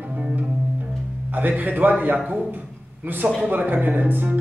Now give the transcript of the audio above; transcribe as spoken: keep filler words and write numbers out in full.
Avec Redouane et Yacoub, nous sortons de la camionnette.